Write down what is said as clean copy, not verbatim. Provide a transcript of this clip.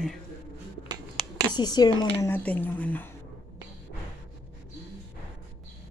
Isi-sear muna natin yung ano.